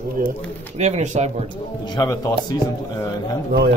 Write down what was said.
Yeah. What do you have on your sideboard? Did you have a Thoughtseize in hand? No, yeah.